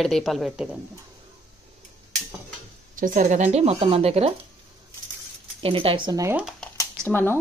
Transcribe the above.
దీపాలు పెట్టేదండి. చూసారు కదండి మొత్తం మన దగ్గర ఎన్ని టైప్స్ ఉన్నాయో. నెక్స్ట్ మనం